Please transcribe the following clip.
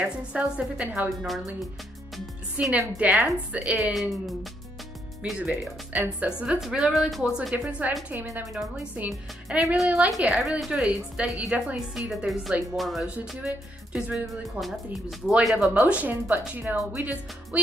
Dancing style is different than how we've normally seen him dance in music videos and stuff. So that's really, really cool. It's a different side of Taemin that we normally seen, and I really like it. I really enjoyed it. It's that you definitely see that there's like more emotion to it, which is really, really cool. Not that he was void of emotion, but you know, we